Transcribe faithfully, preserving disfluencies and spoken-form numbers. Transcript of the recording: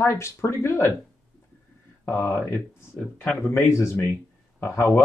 Types pretty good. Uh, it, it kind of amazes me uh, how well.